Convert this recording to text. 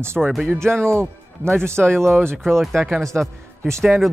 Story, but your general nitrocellulose, acrylic, that kind of stuff, your standard